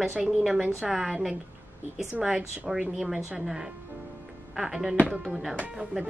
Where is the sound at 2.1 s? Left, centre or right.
Centre.